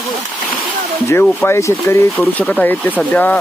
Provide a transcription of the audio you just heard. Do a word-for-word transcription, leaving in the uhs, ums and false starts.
जे उपाय शेतकरी करू शकत आहेत ते सध्या.